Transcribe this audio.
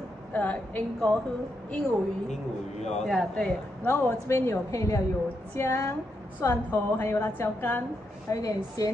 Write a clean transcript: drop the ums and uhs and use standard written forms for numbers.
英国鹦鹉鱼。鹦鹉鱼哦。呀，对。然后我这边有配料，有姜、蒜头，还有辣椒干，还有点咸。